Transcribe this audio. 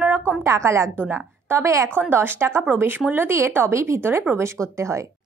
রকম টাকা লাগতো না, তবে এখন 10 টাকা প্রবেশ মূল্য দিয়ে তবেই ভিতরে প্রবেশ করতে হয়।